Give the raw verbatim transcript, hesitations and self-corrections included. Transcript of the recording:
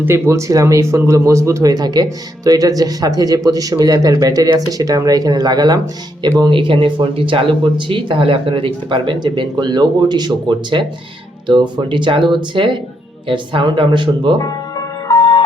বলছিলাম এই ফোনগুলো মজবুত হয়ে থাকে। তো এটার সাথে যে পঁচিশশো মিলিঅ্যাম্পিয়ার ব্যাটারি আছে সেটা আমরা এখানে লাগালাম এবং এখানে ফোনটি চালু করছি, তাহলে আপনারা দেখতে পারবেন যে বেনকোর লোগোটি শো করছে। তো ফোনটি চালু হচ্ছে, এর সাউন্ড আমরা শুনবো।